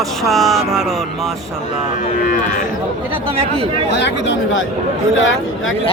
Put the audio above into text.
অসাধারণ মাশাআল্লাহ। এটার দাম একই? একই দামই ভাই, দুইটা একই।